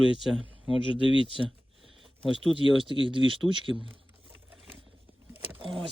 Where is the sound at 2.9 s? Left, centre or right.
Right.